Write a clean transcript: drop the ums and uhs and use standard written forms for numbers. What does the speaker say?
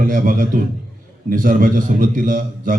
या भागातून निसारभाईच्या स्मृतीला जागा.